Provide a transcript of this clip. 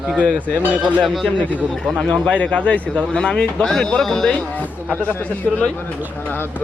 কি করে গেছে? এমনি করলে আমি কেমনে কি করবো? কারণ আমি এখন বাইরে কাজে আইছি, মানে আমি 10 মিনিট পরে ফোন দেই, হাতের কাজটা শেষ করে লই।